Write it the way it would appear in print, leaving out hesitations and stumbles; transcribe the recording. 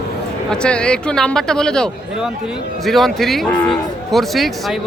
আচ্ছা, একটু নাম্বারটা বলে দাও। 013 013 46 46।